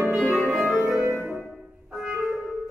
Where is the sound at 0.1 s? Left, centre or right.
Centre.